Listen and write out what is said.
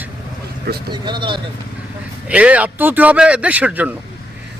প্রস্তুত। এ আত্মহুতি হবে দেশের জন্য।